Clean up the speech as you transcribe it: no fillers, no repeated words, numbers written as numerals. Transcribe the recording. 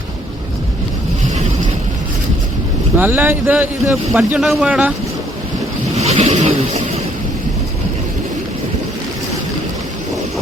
നല്ല ഇത് വലിച്ചുണ്ടാക്കാൻ പോയടാ.